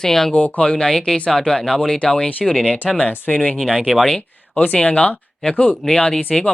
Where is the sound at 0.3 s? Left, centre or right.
Left.